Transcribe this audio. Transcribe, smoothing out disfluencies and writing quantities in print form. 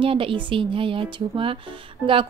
Ini ada isinya ya, cuma nggak aku